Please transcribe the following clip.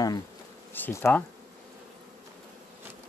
Sita.